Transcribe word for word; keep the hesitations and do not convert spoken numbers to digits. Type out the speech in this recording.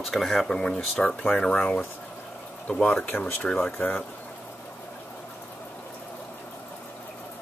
What's gonna happen when you start playing around with the water chemistry like that.